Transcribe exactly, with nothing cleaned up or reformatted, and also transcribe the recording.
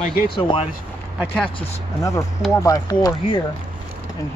My gate's so wide, I attached this another four by four here. And